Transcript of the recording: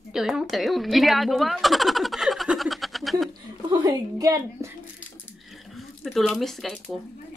Tuyong, tuyong. Ginagawa mo. Oh my God. Ito lamis kay ko.